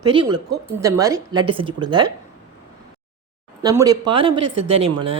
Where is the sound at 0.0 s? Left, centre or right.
Centre.